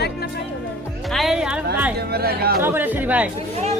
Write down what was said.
আয় আরে ভাই, ভাই।